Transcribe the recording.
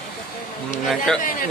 ഞങ്ങൾക്ക്.